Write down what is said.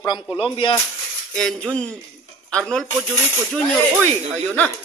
From Colombia and Arnolfo Jurico Jr. Uy, ayun na.